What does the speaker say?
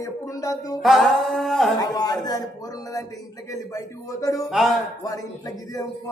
ఎప్పుడు ఉండద్దు. వాడి దాని పోరున్నదంటే ఇంట్లోకి వెళ్ళి బయటికి పోతాడు. వాడి ఇంట్లో ఇదేం.